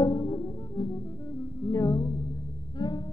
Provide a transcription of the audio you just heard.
No.